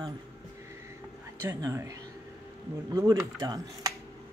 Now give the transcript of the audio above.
I don't know. Would have done.